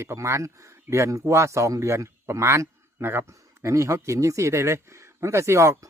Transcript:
ประมาณเดือนกว่า 2 เดือนประมาณนะครับ อันนี้เฮากินจังซี่ได้เลย มันก็สิออก